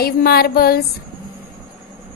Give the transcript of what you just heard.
Marbles.